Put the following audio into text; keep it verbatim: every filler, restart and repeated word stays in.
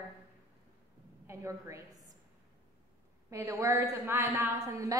And your grace. May the words of my mouth and the